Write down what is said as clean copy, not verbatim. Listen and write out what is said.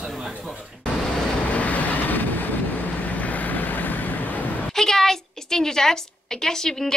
Hey guys, it's Danger Debs. I guess you've been